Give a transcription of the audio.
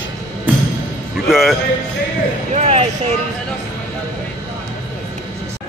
You good? You're all right, Sadie.